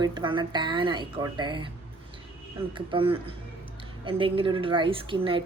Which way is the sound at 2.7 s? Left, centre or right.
Centre.